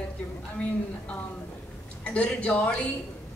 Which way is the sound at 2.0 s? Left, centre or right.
Centre.